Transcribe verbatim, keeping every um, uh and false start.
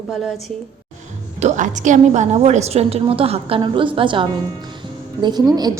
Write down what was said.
ভালো আছি। তো আজকে আমি বানাবো রেস্টুরেন্টের মতো হাক্কা নুডলস বা চাউমিন। দেখে নিন এর।